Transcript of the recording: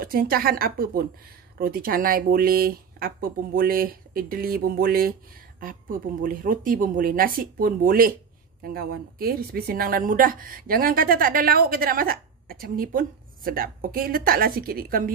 Cencahan apa pun. Roti canai boleh, apa pun boleh, idli pun boleh, apa pun boleh, roti pun boleh, nasi pun boleh, kawan-kawan. Okey, resipi senang dan mudah. Jangan kata tak ada lauk kita nak masak. Macam ni pun sedap. Okey, letaklah sikit ikan.